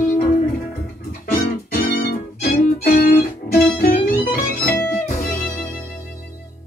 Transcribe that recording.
Perfect.